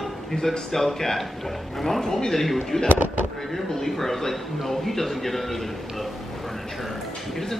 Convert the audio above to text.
He's like stealth cat. My mom told me that he would do that, and I didn't believe her. I was like, no, he doesn't get under the furniture. He doesn't.